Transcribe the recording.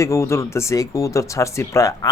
কবুতর উঠতেছে, এই কবুতর ছাড়ছি প্রায়।